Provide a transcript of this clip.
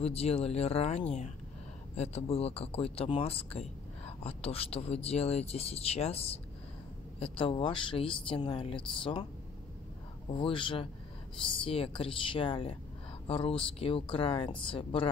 Вы делали ранее, это было какой-то маской, а то, что вы делаете сейчас, это ваше истинное лицо. Вы же все кричали: русские, украинцы,